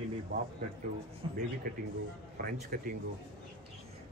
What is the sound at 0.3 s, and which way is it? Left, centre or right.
Speech, right.